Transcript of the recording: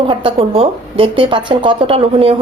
ভর্তা করব। দেখতেই পাচ্ছেন কতটা লোভনীয়।